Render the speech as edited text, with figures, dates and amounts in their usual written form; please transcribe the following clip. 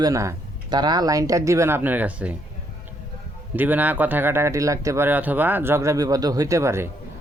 না, তারা লাইনটা দিবে না, আপনার কাছে দিবে না, কথা কাটাকাটি লাগতে পারে অথবা ঝগড়া বিপদও হইতে পারে।